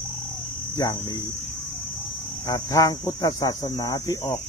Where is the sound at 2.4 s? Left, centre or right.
Left.